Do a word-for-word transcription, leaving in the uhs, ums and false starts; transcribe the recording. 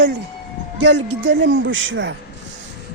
Gel, gel gidelim Büşra.